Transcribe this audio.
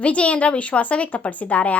ವಿಜಯೇಂದ್ರ ವಿಶ್ವಾಸ ವ್ಯಕ್ತಪಡಿಸಿದ್ದಾರೆ.